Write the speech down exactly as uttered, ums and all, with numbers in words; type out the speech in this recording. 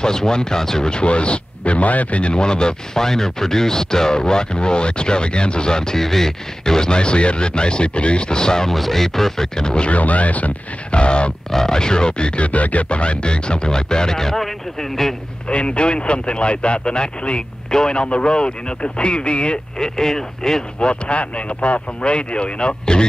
Plus One concert, which was, in my opinion, one of the finer produced uh, rock and roll extravaganzas on T V. It was nicely edited, nicely produced. The sound was A-perfect, and it was real nice. And uh, I sure hope you could uh, get behind doing something like that again. Yeah, I'm more interested in doing, in doing something like that than actually going on the road, you know, 'cause T V is, is what's happening apart from radio, you know. It